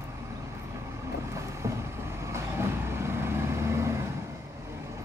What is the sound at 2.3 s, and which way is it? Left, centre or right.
Vehicle, right.